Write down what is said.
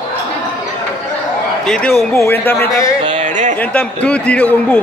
Tí nữa uống bù, yên tâm, yên tâm. Về đi. Yên tâm, cứ tí nữa uống bù.